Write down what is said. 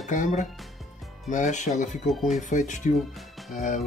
Câmara, mas ela ficou com um efeito estilo.